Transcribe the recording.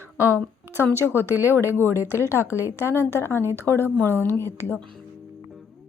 चमचे होतील एवढे गोडे तेल टाकले. त्यानंतर आणि थोडं मळून घेतलं.